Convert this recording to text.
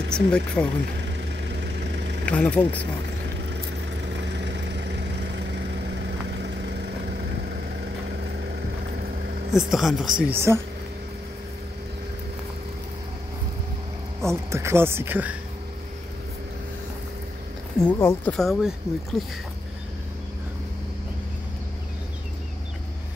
Zum Wegfahren. Kleiner Volkswagen. Ist doch einfach süß, he? Alter Klassiker. Uralter VW, wirklich.